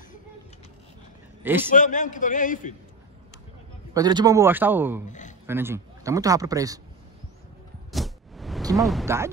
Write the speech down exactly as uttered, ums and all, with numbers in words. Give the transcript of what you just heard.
Esse? Sou eu mesmo que tô nem aí, filho. Quadrilha de bambu, acho que tá o Fernandinho. Tá muito rápido pra isso. Que maldade.